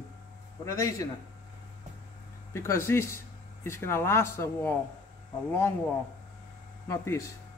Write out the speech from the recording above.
One of these in it. Because this is going to last a while, a long while, not this.